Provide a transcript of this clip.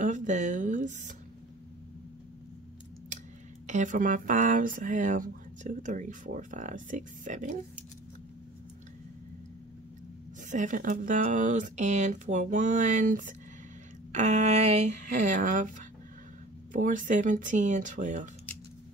Of those. And for my fives, I have 1, 2, 3, 4, 5, 6, 7. 7 of those. And for ones, I have 4, 7, 10, 12.